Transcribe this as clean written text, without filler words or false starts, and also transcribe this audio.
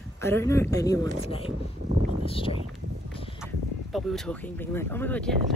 I don't know anyone's name on the street, but we were talking, being like, oh my god, yeah,